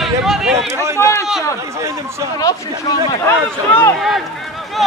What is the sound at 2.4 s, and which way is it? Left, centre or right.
Speech, left.